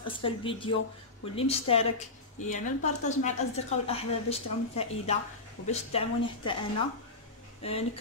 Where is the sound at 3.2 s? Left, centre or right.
Centre.